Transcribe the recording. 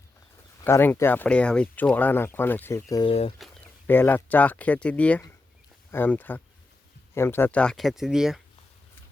કારણ કે આપણે હવે ચોળા નાખવાના છે. તે પહેલાં ચા ખેંચી દઈએ, એમ થા ચા ખેંચી દઈએ.